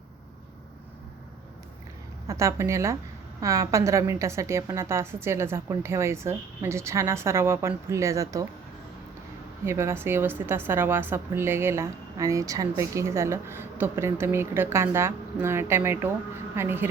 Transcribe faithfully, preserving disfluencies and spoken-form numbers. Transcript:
आता आपण याला पंधरा मिनटासाठी आपण आता असंच याला झाकून ठेवायचं, म्हणजे छान असा रवा पण फुलल्या जातो. हे बघा, असं व्यवस्थित असा रवा असा फुलल्या गेला आणि छानपैकी हे झालं. तोपर्यंत मी इकडं कांदा, टमॅटो आणि हिरवी.